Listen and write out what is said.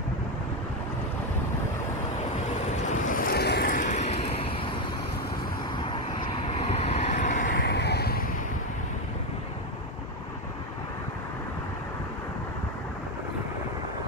(no speech)